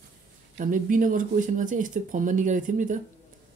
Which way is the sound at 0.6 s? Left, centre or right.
Right.